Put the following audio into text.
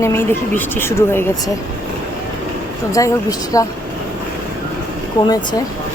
নেমেই দেখি বৃষ্টি শুরু হয়ে গেছে। তো যাই হোক, বৃষ্টিটা কমেছে।